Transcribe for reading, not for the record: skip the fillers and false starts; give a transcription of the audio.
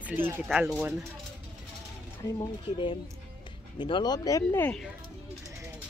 Leave it alone. I monkey them. Me no love them there.